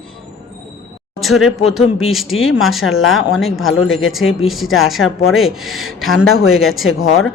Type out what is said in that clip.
বছরের প্রথম বৃষ্টি, মাশাল্লাহ অনেক ভালো লেগেছে। বৃষ্টিটা আসার পরে ঠান্ডা হয়ে গেছে ঘর।